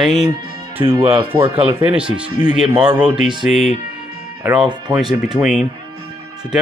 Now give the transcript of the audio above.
Lane to Four Color Fantasies. You can get Marvel, DC, at all points in between. So.